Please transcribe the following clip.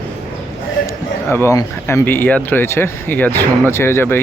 এবং এমবি ইয়াদ রয়েছে, ইয়াদ 0 ছেড়ে যাবে।